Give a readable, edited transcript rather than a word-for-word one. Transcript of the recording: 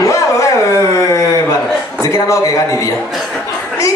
Wewe wewe bana. Njĩkĩra no ngeganithia.